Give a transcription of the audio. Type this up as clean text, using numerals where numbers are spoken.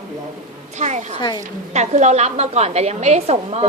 อยู่แล้วถูกไหม ใช่ค่ะ ใช่ค่ะ แต่คือเรารับมาก่อนแต่ยังไม่ได้ส่งมอบ